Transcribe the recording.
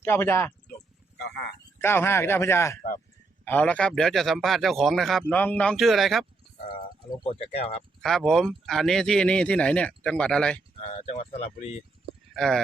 เจ้าพระยา 95 95เจ้าพระยา ครับ เอาละครับ เดี๋ยวจะสัมภาษณ์เจ้าของนะครับ น้องน้องชื่ออะไรครับ อารมณ์กฎจากแก้วครับ ครับผม อันนี้ที่นี่ที่ไหนเนี่ย จังหวัดอะไร จังหวัดสระบุรี